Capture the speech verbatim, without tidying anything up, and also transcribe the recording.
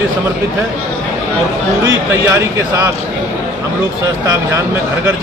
समर्पित है और पूरी तैयारी के साथ हम लोग सदस्यता अभियान में घर घर।